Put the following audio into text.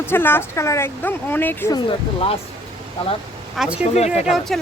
হচ্ছে last colour, একদম অনেক সুন্দর। Last colour. আজকের ভিডিও এটা হচ্ছে।